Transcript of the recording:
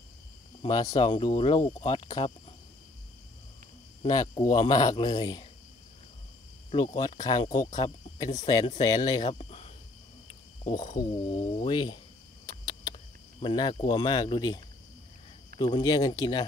มาส่องดูลูกอ๊อดครับ น่ากลัวมากเลย ลูกอ๊อดคางคกครับ เป็นแสนแสนเลยครับ โอ้โห มันน่ากลัวมากดูดิ ดูมันแย่งกันกินอา